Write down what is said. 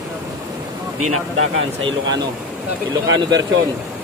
Dinakdakan sa Ilocano. Ilocano version.